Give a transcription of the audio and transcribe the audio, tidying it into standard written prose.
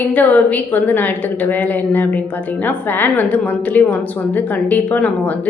இந்த வீக் வந்து நான் எடுத்துக்கிட்ட வேலை என்ன அப்படின்னு பார்த்தீங்கன்னா, ஃபேன் வந்து மந்த்லி ஒன்ஸ் வந்து கண்டிப்பாக நம்ம வந்து